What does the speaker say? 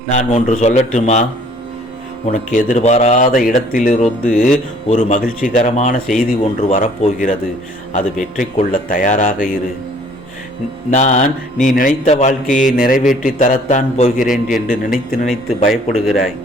நான் ஒன்று சொல்லட்டுமா? உனக்கு எதிர்பாராத இடத்திலிருந்து ஒரு மகிழ்ச்சிகரமான செய்தி ஒன்று வரப்போகிறது. அது வெற்றி கொள்ள தயாராக இரு. நான் நீ நினைத்த வாழ்க்கையை நிறைவேற்றி தரத்தான் போகிறேன் என்று நினைத்து நினைத்து பயப்படுகிறாய்.